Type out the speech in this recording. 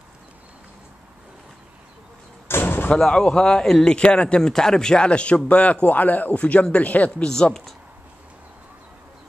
وخلعوها اللي كانت متعربشة على الشباك وفي جنب الحيط بالضبط.